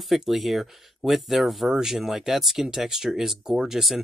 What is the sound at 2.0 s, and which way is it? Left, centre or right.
Speech, centre.